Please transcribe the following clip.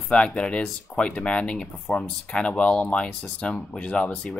The fact that it is quite demanding, it performs kind of well on my system, which is obviously